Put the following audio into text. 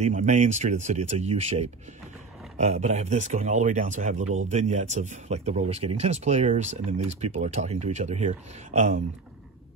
My main street of the city, it's a U shape. But I have this going all the way down, so I have little vignettes of like the roller skating tennis players, and then these people are talking to each other here.